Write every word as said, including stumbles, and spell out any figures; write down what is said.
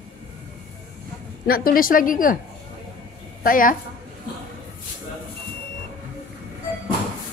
Nak tulis lagi ke? Tak ya?